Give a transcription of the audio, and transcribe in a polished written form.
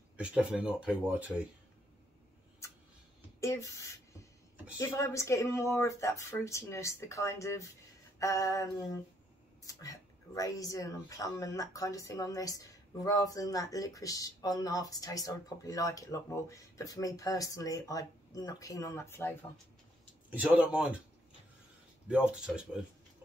It's definitely not PYT. If I was getting more of that fruitiness, the kind of raisin and plum and that kind of thing on this, rather than that licorice on the aftertaste, I would probably like it a lot more. But for me personally, I'm not keen on that flavour. You see, I don't mind the aftertaste, but